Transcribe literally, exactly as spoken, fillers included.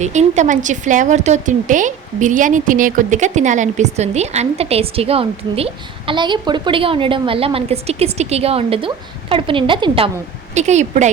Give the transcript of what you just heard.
ఇంత మంచి ఫ్లేవర్తో తింటే బిర్యానీ తినే కొద్దిగా తినాలనిపిస్తుంది, అంత టేస్టీగా ఉంటుంది. అలాగే పొడి పొడిగా ఉండడం వల్ల మనకి స్టిక్కీ స్టిక్కీగా ఉండదు, కడుపు నిండా తింటాము. ఇక ఇప్పుడు.